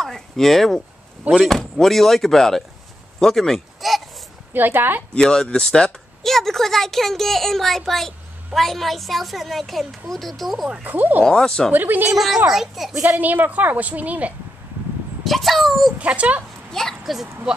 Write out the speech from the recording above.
Yeah. What do you like about it? Look at me. This. You like that? You like the step? Yeah, because I can get in my bike by myself and I can pull the door. Cool. Awesome. What did we name our car? Like this. We got to name our car. What should we name it? Ketchup. Ketchup? Yeah. Because it's what?